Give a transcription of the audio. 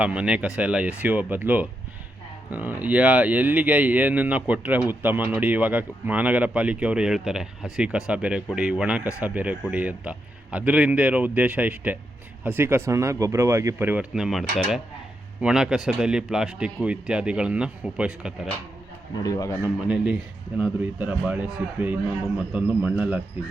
ಮನೆ ಕಸ ಎಲ್ಲ ಎಸೆಯುವ ಬದಲು ಎಲ್ಲಿಗೆ ಏನನ್ನು ಕೊಟ್ಟರೆ ಉತ್ತಮ ನೋಡಿ. ಇವಾಗ ಮಹಾನಗರ ಪಾಲಿಕೆಯವರು ಹೇಳ್ತಾರೆ, ಹಸಿ ಕಸ ಬೇರೆ ಕೊಡಿ, ಒಣ ಕಸ ಬೇರೆ ಕೊಡಿ ಅಂತ. ಅದ್ರ ಹಿಂದೆ ಇರೋ ಉದ್ದೇಶ ಇಷ್ಟೇ, ಹಸಿ ಕಸನ ಗೊಬ್ಬರವಾಗಿ ಪರಿವರ್ತನೆ ಮಾಡ್ತಾರೆ, ಒಣ ಕಸದಲ್ಲಿ ಪ್ಲಾಸ್ಟಿಕ್ಕು ಇತ್ಯಾದಿಗಳನ್ನು ಉಪಯೋಗಿಸ್ಕೋತಾರೆ. ನೋಡಿ, ಇವಾಗ ನಮ್ಮ ಮನೇಲಿ ಏನಾದರೂ ಈ ಥರ ಬಾಳೆ ಸಿಪ್ಪೆ ಇನ್ನೊಂದು ಮತ್ತೊಂದು ಮಣ್ಣಲ್ಲಿ ಹಾಕ್ತೀವಿ.